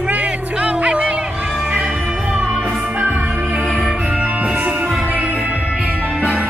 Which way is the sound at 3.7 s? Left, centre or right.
Centre.